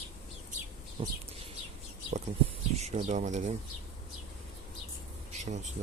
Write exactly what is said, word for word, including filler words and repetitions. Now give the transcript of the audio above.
Bakın şöyle devam edelim. Şunu size.